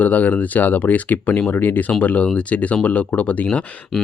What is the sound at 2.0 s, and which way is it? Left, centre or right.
Speech, left.